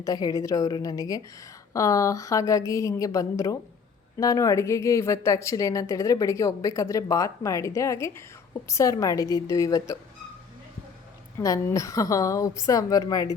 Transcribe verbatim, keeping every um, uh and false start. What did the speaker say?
ಅಂತ ಹೇಳಿದರು ಅವರು ನನಗೆ. ಹಾಗಾಗಿ ಹೀಗೆ ಬಂದರು. ನಾನು ಅಡುಗೆಗೆ ಇವತ್ತು ಆ್ಯಕ್ಚುಲಿ ಏನಂತ ಹೇಳಿದ್ರೆ, ಬೆಳಿಗ್ಗೆ ಹೋಗಬೇಕಾದ್ರೆ ಬಾತ್ ಮಾಡಿದ್ದೆ, ಹಾಗೆ ಉಪ್ಸಾರು ಮಾಡಿದ್ದಿದ್ದು ಇವತ್ತು. ನನ್ನ ಉಪ್ಪು ಸಾಂಬಾರು ಮಾಡಿದ್ದೆ.